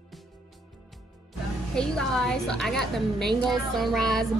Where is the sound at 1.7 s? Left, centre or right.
Centre.